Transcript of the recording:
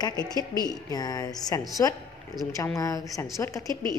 Các cái thiết bị sản xuất dùng trong sản xuất các thiết bị.